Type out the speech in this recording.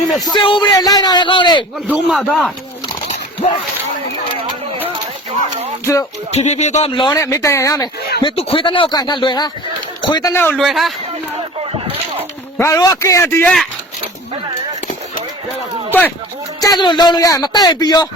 စစ်ဥပဒေလိုက်နာတဲ့ကောင်တွေ။ ငါဒုမသား။ ဖြည်းဖြည်းဖြည်းတော့ မလောနဲ့။ မင်းဒဏ်ရာရမယ်။ မင်းသူခွေးသေနတ်ကို ကိုင်ထား လွယ်ထား။ ခွေးသေနတ်ကို လွယ်ထား။ ငါတို့က KNDF။ 对၊ ကြိုက်သလိုလုပ်လို့ရတယ်။ မတိုက်ရင်ပြီးရော။